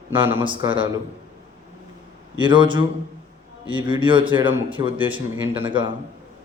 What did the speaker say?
నా నమస్కారాలు. ఈరోజు ఈ వీడియో చేయడం ముఖ్య ఉద్దేశం ఏంటనగా,